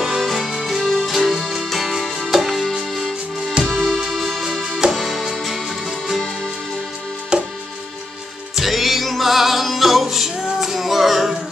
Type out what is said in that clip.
Take my notions and words.